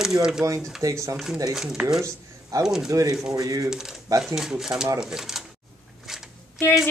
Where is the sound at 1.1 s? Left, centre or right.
Centre.